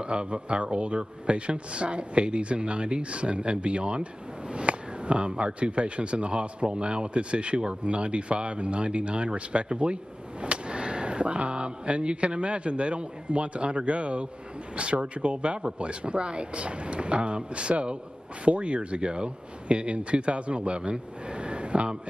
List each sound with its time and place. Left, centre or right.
0.0 s speech: right